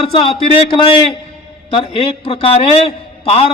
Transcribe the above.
अतिरेक नाही, तर एक प्रकारे पार.